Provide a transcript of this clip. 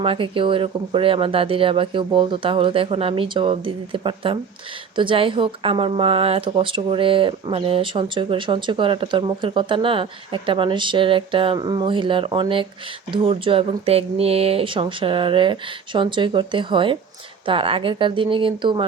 আমাকে কেউ এরকম করে আমার দাদিরা বা কেউ বলতো, তাহলে তো এখন আমি জবাব দিয়ে দিতে পারতাম। তো যাই হোক, আমার মা এত কষ্ট করে মানে সঞ্চয় করাটা তো আর মুখের কথা না। একটা মানুষের, একটা মহিলার অনেক ধৈর্য এবং ত্যাগ নিয়ে সংসারে সঞ্চয় করতে হয়। তার আগেরকার দিনে কিন্তু।